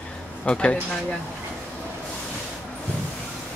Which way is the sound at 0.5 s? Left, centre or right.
Centre.